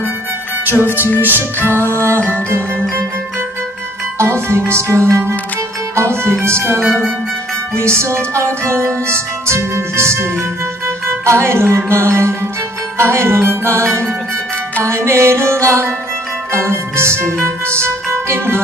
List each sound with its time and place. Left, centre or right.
0.7 s music: right
4.2 s music: right
6.8 s music: centre
7.7 s music: right